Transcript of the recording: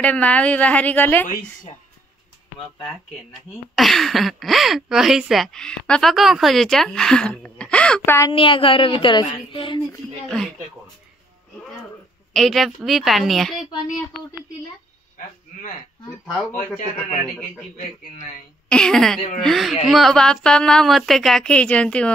ମା ବି ବାହାରି ଗଲେ। ପଇସା ବାପା କଣ ଖୋଜୁଛ? ପାନିଆ ଘର ଭିତରେ ଅଛି। ଏଇଟା ବି ପାନିଆ। ମୋ ବାପା ମା ମତେ କାଖେଇଛନ୍ତି।